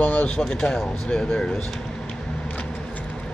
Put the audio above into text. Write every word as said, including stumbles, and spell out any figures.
On those fucking towels. Yeah, there it is.